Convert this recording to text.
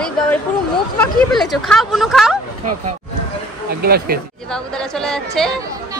বাবা, পুরো মুখ মাখিয়ে ফেলেছো। খাও বুনু, খাও। খাও খাও, এক গ্লাস খেয়েছি। যে বাবুদারা চলে যাচ্ছে।